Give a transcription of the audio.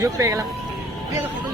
সুযোগ পেয়ে গেলাম।